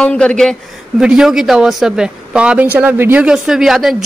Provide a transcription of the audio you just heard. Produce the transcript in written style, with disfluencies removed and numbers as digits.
करके वीडियो की तवस्सुत है, तो आप इंशाल्लाह वीडियो के उससे भी आते हैं।